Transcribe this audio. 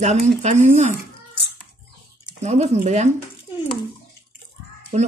Daming kanin na. Naubos mo ba yan? Hmm. Puno.